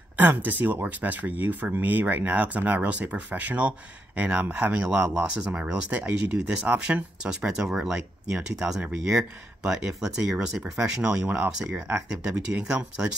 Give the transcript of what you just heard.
to see what works best for you. For me right now, because I'm not a real estate professional and I'm having a lot of losses on my real estate, I usually do this option. So it spreads over like, 2,000 every year. But if, let's say, you're a real estate professional and you want to offset your active W-2 income, so let's